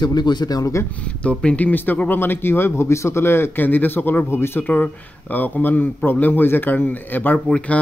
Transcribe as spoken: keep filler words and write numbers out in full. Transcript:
বুলি কৈছে তেওঁলোকে। তো প্ৰিণ্টিং মিষ্টেকৰ পৰা মানে কি হয়, ভৱিষ্যতলৈ কেণ্ডিডেটসকলৰ ভৱিষ্যতৰ অকণমান প্ৰব্লেম হৈ যায়, কাৰণ এবাৰ পৰীক্ষা।